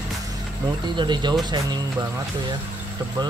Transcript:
Multi dari jauh shining banget tuh ya, tebel.